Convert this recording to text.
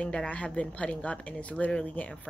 That I have been putting up, and it's literally getting